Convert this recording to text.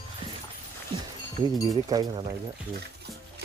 นี่จะอยู่ได้ไกลขนาดไหนเนี่ยดู